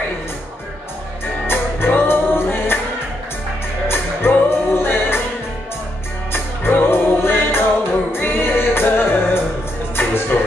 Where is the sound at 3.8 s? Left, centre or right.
Left.